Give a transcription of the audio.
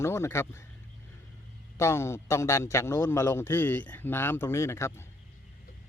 โน้นนะครับ ต้องดันจากโน้นมาลงที่น้ำตรงนี้นะครับ